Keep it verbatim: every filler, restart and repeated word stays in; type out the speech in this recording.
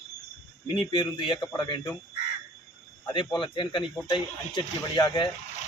Mini பேருந்து இயக்கப்பட வேண்டும். அதே போல் தேன்கனிக்கோட்டை அஞ்செட்டி வழியாக.